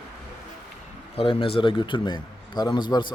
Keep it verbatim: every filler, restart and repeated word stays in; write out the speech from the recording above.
Parayı mezara götürmeyin. Paranız varsa.